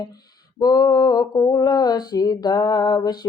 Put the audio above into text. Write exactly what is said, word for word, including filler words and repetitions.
Gokul સીધાવશો.